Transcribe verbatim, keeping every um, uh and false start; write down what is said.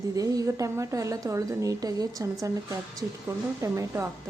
ಇದೆ. ಈಗ ಟೊಮೆಟೊ ಎಲ್ಲ ತೊಳೆದು ನೀಟಾಗಿ ಸಣ್ಣ ಸಣ್ಣಕ್ಕೆ ಹಚ್ಚಿಟ್ಕೊಂಡು ಟೊಮೆಟೊ ಹಾಕ್ತಾ.